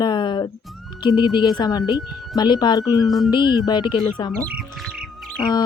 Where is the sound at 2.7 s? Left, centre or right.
Left.